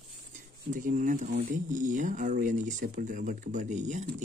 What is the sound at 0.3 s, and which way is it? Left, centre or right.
Speech, right.